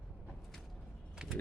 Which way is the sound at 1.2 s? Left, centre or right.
Centre.